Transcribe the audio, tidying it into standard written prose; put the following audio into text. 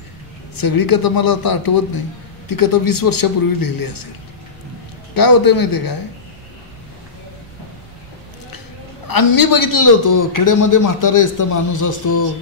सगळी कथा मला आता आठवत नाही, ती कथा 20 वर्षापूर्वी लिहिली असेल. काय होतं माहिती आहे काय, आम्ही बघितलेलं होतो खेड्यामध्ये म्हातारे असतं, माणूस असतो.